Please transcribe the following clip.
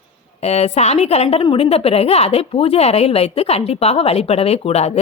சாமி கலண்டர் முடிந்த பிறகு அதை பூஜை அறையில் வைத்து கண்டிப்பாக வழிபடவே கூடாது.